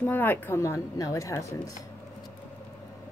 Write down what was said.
My light come on? No, it hasn't.